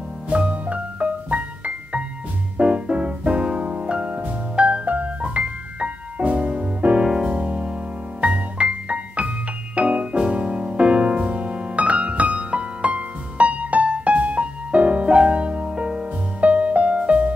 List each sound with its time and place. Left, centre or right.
0.3 s music: right
9.8 s piano: right